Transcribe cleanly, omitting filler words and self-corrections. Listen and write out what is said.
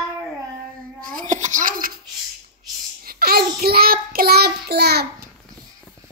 And clap, clap, clap.